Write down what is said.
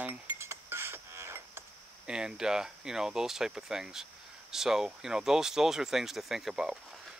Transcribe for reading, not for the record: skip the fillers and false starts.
And you know, those type of things. So, you know, those are things to think about.